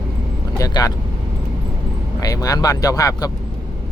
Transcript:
บรรยากาศ ไปงานบ้านเจ้าภาพครับ